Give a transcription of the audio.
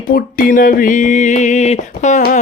పుట్టినవి.